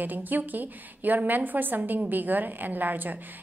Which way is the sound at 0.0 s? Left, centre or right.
Right.